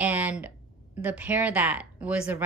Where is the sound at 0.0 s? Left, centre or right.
Centre.